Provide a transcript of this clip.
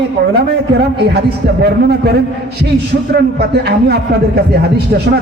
উলামায়ে কেরাম এই হাদিসটা বর্ণনা করেন, সেই সূত্রানুপাতে আমি আপনাদের কাছে হাদিসটা শোনা।